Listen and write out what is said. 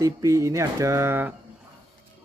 TV ini ada.